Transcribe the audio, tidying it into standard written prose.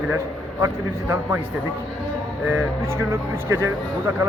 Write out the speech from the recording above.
Artvin'imizi tanıtmak istedik. 3 günlük 3 gece burada.